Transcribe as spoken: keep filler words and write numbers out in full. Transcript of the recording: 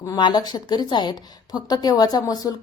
मालक शेतकरीच आहेत, फक्त तेव्हाचा महसूल.